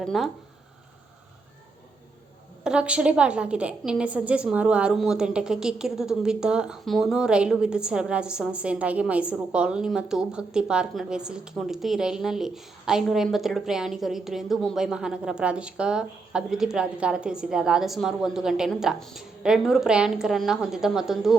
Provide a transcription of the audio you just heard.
ರಕ್ಷಣೆ ಮಾಡಲಾಗಿದೆ. ನಿನ್ನೆ ಸಂಜೆ ಸುಮಾರು 6:38ಕ್ಕೆ ಕಿಕ್ಕಿರಿದು ತುಂಬಿದ್ದ ಮೋನೋ ರೈಲು ವಿದ್ಯುತ್ ಸರಬರಾಜು ಸಮಸ್ಯೆಯಿಂದಾಗಿ ಮೈಸೂರು ಕಾಲೋನಿ ಮತ್ತು ಭಕ್ತಿ ಪಾರ್ಕ್ ನಡುವೆ ಸಿಲುಕಿಕೊಂಡಿತ್ತು. ಈ ರೈಲಿನಲ್ಲಿ 582 ಪ್ರಯಾಣಿಕರು ಇದ್ದರು ಎಂದು ಮುಂಬೈ ಮಹಾನಗರ ಪ್ರಾದೇಶಿಕ ಅಭಿವೃದ್ಧಿ ಪ್ರಾಧಿಕಾರ ತಿಳಿಸಿದೆ. ಅದಾದ ಸುಮಾರು ಒಂದು ಗಂಟೆ ನಂತರ 200 ಪ್ರಯಾಣಿಕರನ್ನು ಹೊಂದಿದ್ದ ಮತ್ತೊಂದು.